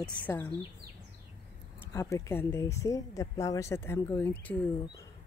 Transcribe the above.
Some African daisy, the flowers that I'm going to